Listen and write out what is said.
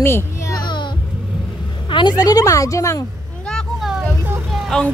Nih. Iya. Anis tadi udah maju, Mang. Enggak, aku enggak wisuda. Oh.